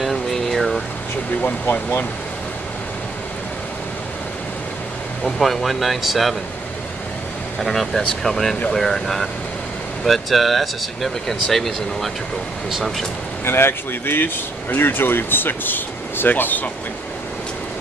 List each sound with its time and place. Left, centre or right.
0.0 s a sound: centre
1.4 s speech: left
5.4 s speech: centre
7.6 s speech: centre
13.5 s speech: left